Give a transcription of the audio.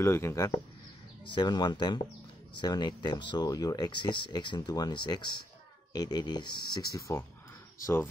Below you can cut 7 1 time, 7 8 times. So your x is x into 1 is x, 8 8 is 64. So.